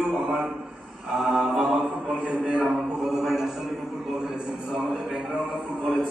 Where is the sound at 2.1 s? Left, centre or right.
Centre.